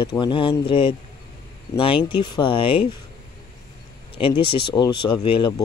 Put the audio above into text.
At 195, and this is also available.